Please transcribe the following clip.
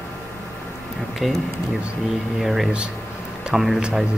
Okay, you see here is thumbnail size.